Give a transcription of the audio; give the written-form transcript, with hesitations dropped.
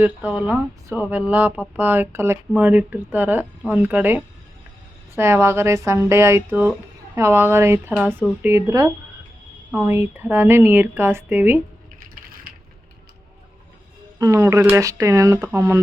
ಇರ್ತಾವಲ್ಲ, ಸೊ ಅವೆಲ್ಲ ಪಪ್ಪ ಕಲೆಕ್ಟ್ ಮಾಡಿ ಇಟ್ಟಿರ್ತಾರೆ ಒಂದು ಕಡೆ. ಸೊ ಯಾವಾಗಾರೆ ಸಂಡೇ ಆಯಿತು, ಯಾವಾಗಾರ ಈ ಥರ ಸೂಟಿ ಇದ್ರೆ ನಾವು ಈ ಥರನೇ ನೀರು ಕಾಸ್ತೇವೆ. ನೋಡ್ರಿ ಇಲ್ಲಿ ಎಷ್ಟು ಏನೇನು ತೊಗೊಂಬಂದ.